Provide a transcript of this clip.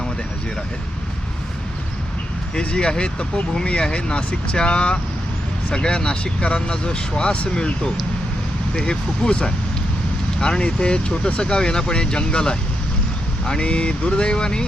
मध्ये हजीर आहे. हे जी आहे तपोभूमी आहे नाशिकच्या, सगळ्या नाशिककरांना जो श्वास मिळतो ते हे फुफ्फुस आहे. कारण इथे छोटंसं गाव आहे ना, पण हे जंगल आहे आणि दुर्दैवाने.